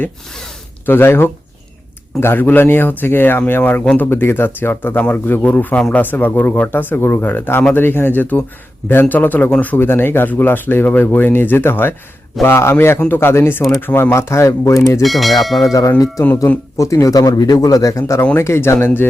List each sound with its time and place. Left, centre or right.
0.9 s speech: left
9.8 s speech: left
12.4 s speech: centre
13.1 s speech: left
15.0 s speech: centre
15.6 s a man's voice: left
18.3 s speech: left